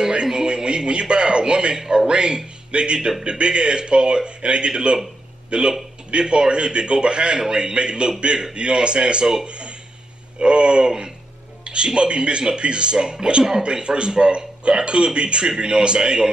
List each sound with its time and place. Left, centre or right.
0.1 s a sound: right
1.9 s speech: right
3.3 s a man's voice: right